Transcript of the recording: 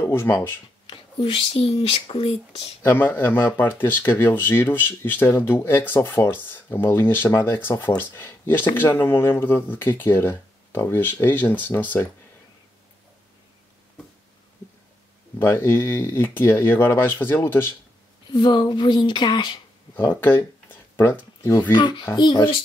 Os maus. Os sim, esqueletos. A maior parte destes cabelos giros, isto era do Exoforce, é uma linha chamada Exoforce. E este aqui já não me lembro de que é que era. Talvez Agents, não sei. Vai, e que é? E agora vais fazer lutas? Vou brincar. Ok. Pronto. E o vídeo. E gosto.